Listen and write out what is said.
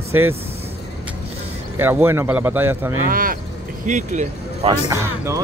Francés que era bueno para las batallas también. Ah, Hitler. No.